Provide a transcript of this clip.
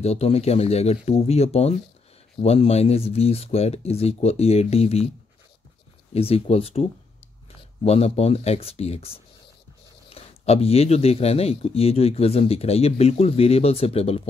जाओ तो हमें क्या मिल जाएगा, 2v upon 1 minus v square is equal, ये dv is equals to 1 upon x dx। अब ये जो देख रहा है ना, ये जो इक्वेशन दिख रहा है, ये बिल्कुल वेरिएबल सेपरेबल।